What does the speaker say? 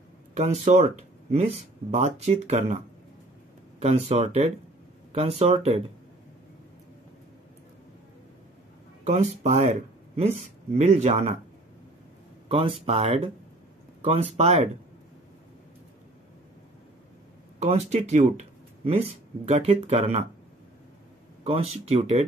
Consort means बातचीत करना। कंसोर्टेड, कंसोर्टेड। Conspire means मिल जाना। Conspired, conspired. Constitute means गठित करना। कॉन्स्टिट्यूटेड।